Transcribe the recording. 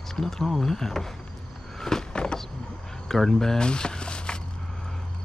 There's nothing wrong with that. Some garden bags.